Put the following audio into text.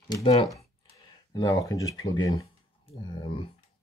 With that, and now I can just plug in.